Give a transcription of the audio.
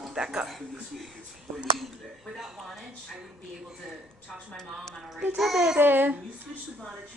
Back up. Without Vonage, I wouldn't be able to talk to my mom on a Little baby. When you switch to Vonage,